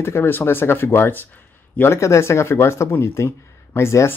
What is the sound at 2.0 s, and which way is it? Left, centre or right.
Speech, left.